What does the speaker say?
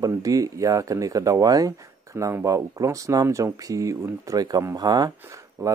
Ban dih ïa kane ka dawai khnang ba u klong snam jong phi un treikam bha.